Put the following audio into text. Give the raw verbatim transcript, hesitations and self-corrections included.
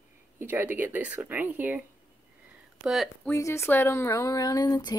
He tried to get this one right here. But we just let him roam around in the tank.